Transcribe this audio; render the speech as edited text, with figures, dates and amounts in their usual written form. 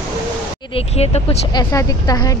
ये देखिए तो कुछ ऐसा दिखता है।